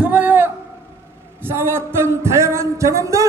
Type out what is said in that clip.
통하여 쌓아왔던 다양한 경험들.